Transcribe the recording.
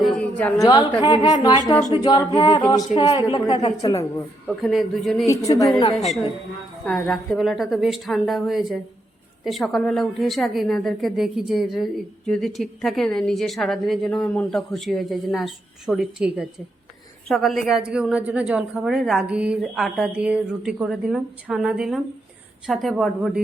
জল খায় খায় 9টা অবধি জল খায়, রস খায়, এগুলো খায় থাকতে লাগবো। ওখানে দুজনে কিচ্ছু দিব না খাইতে। আর রাত্রেবেলাটা তো বেশ ঠান্ডা হয়ে যায়। তো সকালবেলা উঠে এসে আগে এনাদেরকে দেখি যে যদি ঠিক থাকে না, নিজে সারাদিনের জন্য আমার মনটা খুশি হয়ে যায় যে না, শরীর ঠিক আছে। সকাল থেকে আজকে ওনার জন্য জলখাবারে রাগির আটা দিয়ে রুটি করে দিলাম, ছানা দিলাম, সাথে বটবটি।